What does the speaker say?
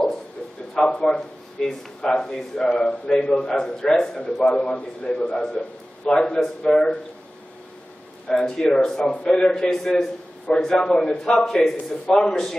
The top one is labeled as a dress, and the bottom one is labeled as a flightless bird. And here are some failure cases. For example, in the top case, it's a farm machine.